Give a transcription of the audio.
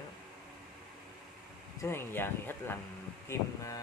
Số hàng giờ thì thích làm kim.